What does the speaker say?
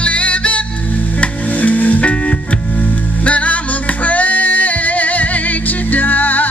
Living, but I'm afraid to die.